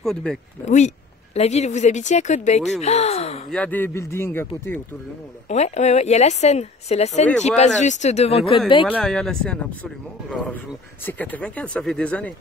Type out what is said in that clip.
Caudebec. Oui, la ville où vous habitiez à Caudebec. Oui, il y a des buildings à côté autour de nous. Là. Ouais. Il y a la Seine. C'est la Seine qui passe juste devant Caudebec. Voilà, il y a la Seine, absolument. C'est 95, ça fait des années.